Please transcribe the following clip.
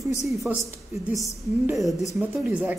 If we see first, this method is